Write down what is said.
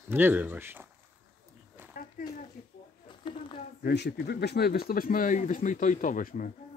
Nie wiem właśnie. Gęsie weźmy, wiesz co, weźmy i to, i to weźmy.